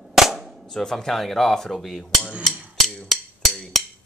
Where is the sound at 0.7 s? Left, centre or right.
Centre.